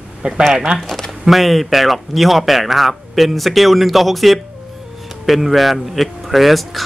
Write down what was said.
แปลกๆนะ ไม่แปลกหรอกยี่ห้อแปลกนะครับ เป็นสเกล1:60 เป็นแวนเอ็กเพรส